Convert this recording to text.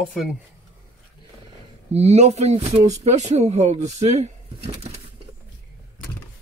Nothing so special, how to say.